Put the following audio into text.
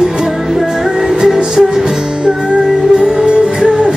ความหมายที่ฉันไม่รู้ค่า